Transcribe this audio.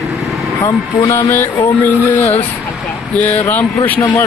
हम पूना में ओम इंजीनियर्स, ये रामकृष्ण मठ।